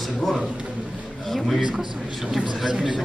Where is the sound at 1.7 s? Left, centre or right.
Centre.